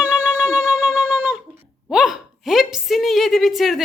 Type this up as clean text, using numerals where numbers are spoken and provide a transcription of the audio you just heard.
Nom nom nom nom nom nom nom nom. Oh, hepsini yedi bitirdi.